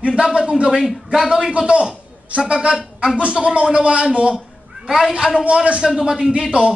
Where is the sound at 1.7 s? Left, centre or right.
Right.